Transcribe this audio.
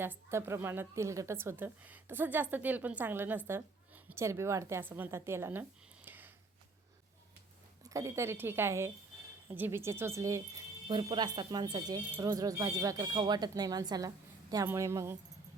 जास्त प्रमाणात तेलकटच होतं. तसंच जास्त तेल पण चांगलं नसतं, चरबी वाढते असं म्हणतात तेलानं. कधीतरी ठीक आहे. जिभेचे चोचले भरपूर असतात माणसाचे. रोज रोज भाजी भाकर खाऊ वाटत नाही माणसाला, त्यामुळे मग.